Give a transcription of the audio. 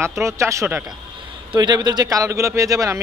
মাত্র 400 টাকা। তো এটার ভিতরে যে কালারগুলো পেয়ে যাবেন, আমি